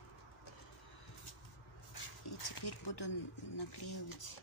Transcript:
И теперь буду наклеивать.